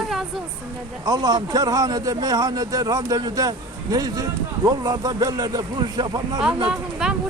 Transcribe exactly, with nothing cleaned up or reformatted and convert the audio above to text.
Razı olsun dedi. Allah'ım kerhanede, meyhanede, randevuda, neydi? Yollarda, bellerde fuhuş yapanlar hürmet. Allah'ım ben